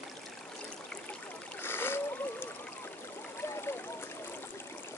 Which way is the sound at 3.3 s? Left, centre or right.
Left.